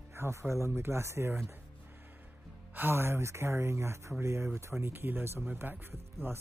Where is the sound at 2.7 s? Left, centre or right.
Right.